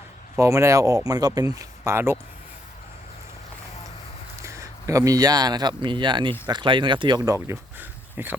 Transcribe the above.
พอไม่ได้เอาออกมันก็เป็นป่ารก แล้วก็มีหญ้านะครับ มีหญ้านี่ตะไคร้นะครับที่ออกดอกอยู่ นี่ครับ